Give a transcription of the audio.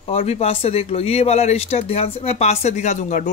और भी पास से देख लो, ये वाला रजिस्टर ध्यान से, मैं पास से दिखा दूंगा।